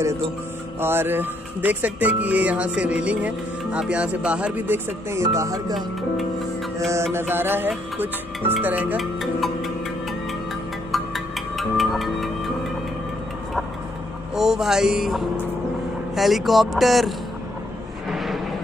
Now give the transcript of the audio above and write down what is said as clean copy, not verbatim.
तो और देख सकते हैं कि ये यहाँ से रेलिंग है, आप यहाँ से बाहर भी देख सकते हैं। ये बाहर का नज़ारा है कुछ इस तरह का। ओ भाई हेलीकॉप्टर।